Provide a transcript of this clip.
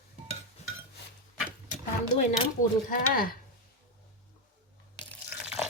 ตามด้วยน้ำอุ่นค่ะ